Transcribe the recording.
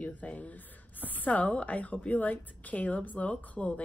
Few things. So I hope you liked Caleb's little clothing.